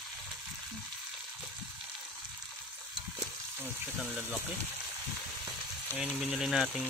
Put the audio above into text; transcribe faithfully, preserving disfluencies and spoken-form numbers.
Oh, shit, ang lalaki. Ayun yung binili nating.